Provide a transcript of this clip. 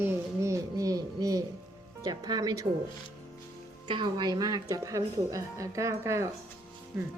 นี่นี่นี่จับภาพไม่ถูก ก้าวไวมากจับภาพไม่ถูกอ่ะอ่ะก้าวก้าว